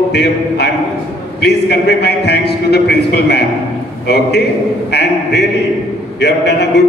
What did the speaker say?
Please convey my thanks to the principal ma'am. Okay, and really, you have done a good